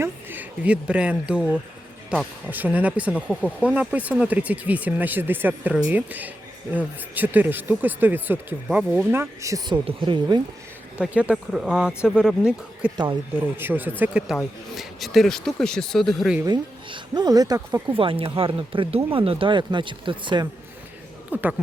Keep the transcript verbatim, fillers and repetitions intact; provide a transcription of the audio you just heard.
Від бренду, так, а що не написано? Хо-хо-хо написано, тридцять вісім на шістдесят три, чотири штуки, сто відсотків бавовна, шістсот гривень. Так, я так, а це виробник Китай, до речі, ось оце Китай. чотири штуки, шістсот гривень. Ну, але так пакування гарно придумано, да, як начебто це, ну так,